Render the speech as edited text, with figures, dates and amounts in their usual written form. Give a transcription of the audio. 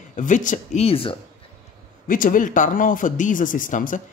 which will turn off these systems.